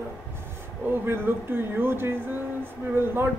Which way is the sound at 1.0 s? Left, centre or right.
Right.